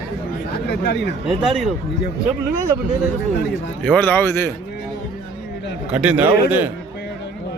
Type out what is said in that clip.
ఎంత అడిగినావు? చెప్పు, నువ్వే చెప్పు, నేనే చెప్పు. ఎవరిది ఆవు ఇది? కట్టిందా ఇది?